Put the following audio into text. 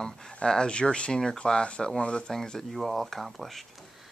As your senior class, that one of the things that you all accomplished?